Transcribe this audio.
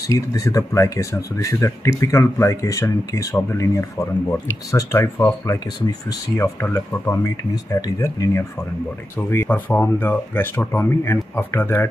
See, this is the plication. So this is the typical plication in case of the linear foreign body. If such type of plication, if you see after laparotomy, it means that is a linear foreign body. So we perform the gastrotomy, and after that